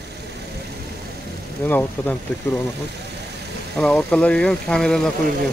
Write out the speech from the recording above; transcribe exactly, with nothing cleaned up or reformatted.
Yana orqadan bitta ko'ra olamiz. Mana orqalariga ham kameralar qo'yilgan.